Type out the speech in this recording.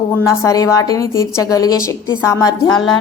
ఉన్నా సరే వాటిని తీర్చగలిగే శక్తి సామర్థ్యాలను.